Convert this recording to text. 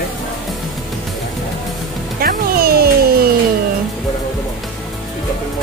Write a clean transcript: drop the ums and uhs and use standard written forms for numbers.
Yummy.